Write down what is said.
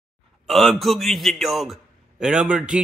I'm Cookies the dog, and I'm gonna teach.